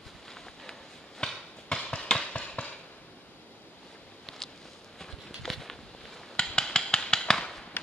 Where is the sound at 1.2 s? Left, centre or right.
Centre.